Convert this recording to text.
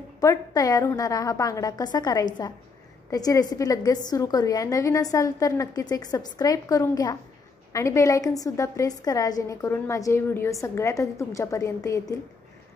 पट तयार होणारा हा बांगडा कसा करायचा त्याची रेसिपी लगेच सुरू करूया. नवीन असाल तर नक्कीच एक सबस्क्राईब करून घ्या आणि बेल आयकनसुद्धा प्रेस करा, जेणेकरून माझे व्हिडिओ सगळ्यात आधी तुमच्यापर्यंत येतील.